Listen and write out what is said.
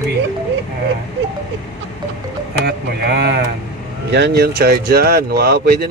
Angat mo yan. Yan yung charge dyan. Wow, pwede.